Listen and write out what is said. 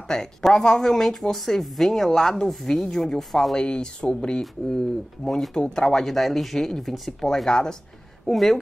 Provavelmente você venha lá do vídeo onde eu falei sobre o monitor ultrawide da LG de 25 polegadas. O meu